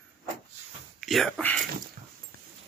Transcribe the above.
Yeah.